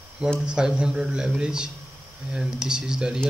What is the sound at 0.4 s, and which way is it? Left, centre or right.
Speech, centre.